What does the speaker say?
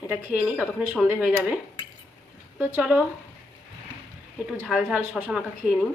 এটা খেয়ে নিই, ততক্ষণে সন্ধে হয়ে যাবে। তো চলো একটু ঝাল ঝাল শশা মাখা খেয়ে নিই।